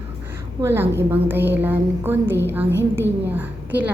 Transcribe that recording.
Walang ibang dahilan kundi ang hindi niya kilala.